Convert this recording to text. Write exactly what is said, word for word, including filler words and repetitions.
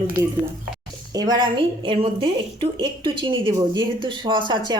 দিয়ে দিলাম। এবার আমি এর মধ্যে একটু একটু চিনি দেবো, যেহেতু সস আছে।